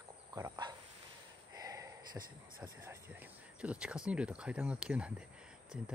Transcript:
ここから、写真撮影させていただきます。ちょっと近すぎると階段が急なんで、全体。